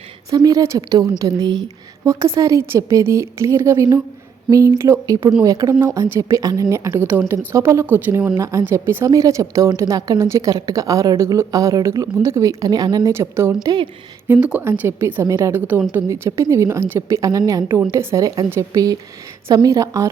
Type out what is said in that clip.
సమీరా చెప్తూ ఉంటుంది. ఒక్కసారి చెప్పేది క్లియర్గా విను, మీ ఇంట్లో ఇప్పుడు నువ్వు ఎక్కడున్నావు అని చెప్పి అనన్య అడుగుతూ ఉంటుంది. సోఫాలో కూర్చుని ఉన్నా అని చెప్పి సమీరా చెప్తూ ఉంటుంది. అక్కడి నుంచి కరెక్ట్గా 6 అడుగులు 6 అడుగులు ముందుకు వి అని అనన్య చెప్తూ ఉంటే ఎందుకు అని చెప్పి సమీరా అడుగుతూ ఉంటుంది. చెప్పింది విను అని చెప్పి అనన్య అంటూ ఉంటే సరే అని చెప్పి సమీరా 6